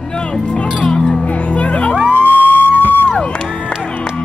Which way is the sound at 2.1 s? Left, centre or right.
Left.